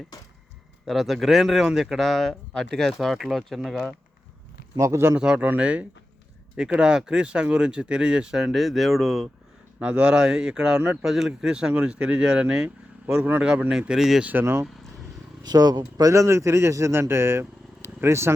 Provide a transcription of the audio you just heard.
తర్వాత గ్రీనరీ ఉంది ఇక్కడ, అరటికాయ తోటలో చిన్నగా మొక్కజొన్న తోటలు ఉన్నాయి. ఇక్కడ క్రీస్తు సంఘం గురించి తెలియజేస్తానండి. దేవుడు నా ద్వారా ఇక్కడ ఉన్న ప్రజలకి క్రీస్తు సంఘం గురించి తెలియజేయాలని కోరుకున్నాడు కాబట్టి నేను తెలియజేస్తాను. సో ప్రజలందరికీ తెలియజేసేది ఏంటంటే క్రీస్తు.